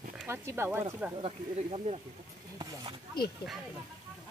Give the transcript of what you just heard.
Wachiba, wachiba.